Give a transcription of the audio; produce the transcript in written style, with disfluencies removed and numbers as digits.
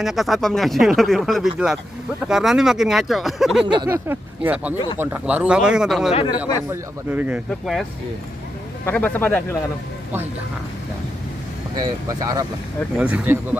Tanya ke satpamnya aja lebih jelas. Karena ini makin ngaco. Ini enggak. Satpamnya kontrak baru. Satpamnya kontrak baru. Request. Request. Pakai bahasa Padang silakan. Wah, jangan. Pakai bahasa Arab lah. Ya, gua.